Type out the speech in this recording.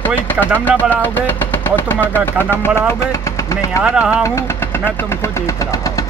कोई कदम ना बढ़ाओगे, और तुम अगर कदम बढ़ाओगे मैं आ रहा हूँ, मैं तुमको देख रहा हूँ।